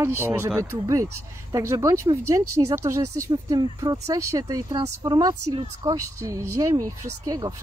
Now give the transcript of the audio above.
Żeby tu być. Także bądźmy wdzięczni za to, że jesteśmy w tym procesie tej transformacji ludzkości, ziemi, wszystkiego.